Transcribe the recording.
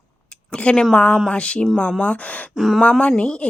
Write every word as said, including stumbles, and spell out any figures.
এখানে মা, মাসি, মামা, মামা নেই।